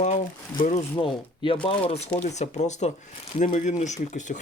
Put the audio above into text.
Беру знову. Ябао розходиться просто неймовірною швидкістю.